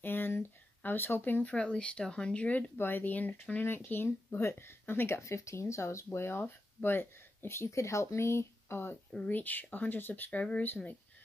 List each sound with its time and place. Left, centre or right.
0.0 s a sound: left
1.4 s speech: centre
2.8 s speech: left
4.4 s speech: left
6.1 s speech: left
7.7 s speech: left
9.3 s speech: left